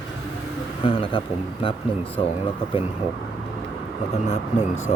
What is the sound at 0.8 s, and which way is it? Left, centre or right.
Speech, left.